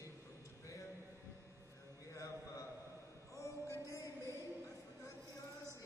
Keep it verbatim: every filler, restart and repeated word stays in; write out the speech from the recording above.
From Japan. And we have, uh, oh, good day, mate. I forgot the Aussie.